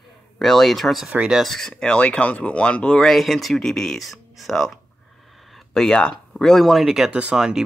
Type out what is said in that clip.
Really, in terms of 3 discs, it only comes with 1 Blu-ray and 2 DVDs. So, but yeah, really wanting to get this on